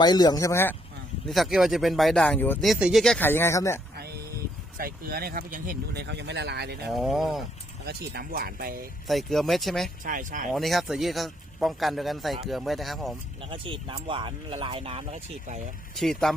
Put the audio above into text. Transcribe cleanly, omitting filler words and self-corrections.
ใบเหลืองใช่ไหมฮะ นี่สังเกตว่าจะเป็นใบด่างอยู่ นี่สียืดแก้ไขยังไงครับเนี่ย ไอใส่เกลือเนี่ยครับยังเห็นอยู่เลยครับยังไม่ละลายเลยนะ อ๋อ แล้วก็ฉีดน้ำหวานไป ใส่เกลือเม็ดใช่ไหม ใช่ใช่ อ๋อนี่ครับเสือยืดเขาป้องกันโดยการใส่เกลือเม็ดนะครับผม แล้วก็ฉีดน้ำหวานละลายน้ำแล้วก็ฉีดไปครับ ฉีดตาม